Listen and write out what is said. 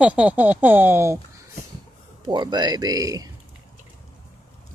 Oh, poor baby.